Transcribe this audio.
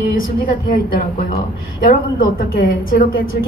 준비가 되어 있더라고요. 여러분도 어떻게 즐겁게 즐기.